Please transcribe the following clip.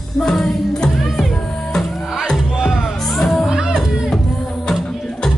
Mind if I slow you down?